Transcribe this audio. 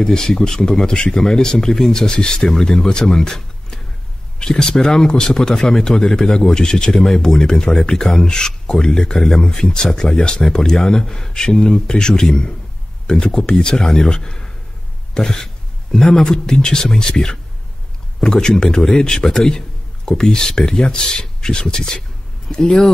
Desigur, scumpă mătușică, mai ales în privința sistemului de învățământ. Știi că speram că o să pot afla metodele pedagogice cele mai bune pentru a le aplica în școlile care le-am înființat la Iasnaia Poliană și în împrejurim, pentru copiii țăranilor. Dar n-am avut din ce să mă inspir. Rugăciuni pentru regi, bătăi, copii speriați și smuțiți. Leo.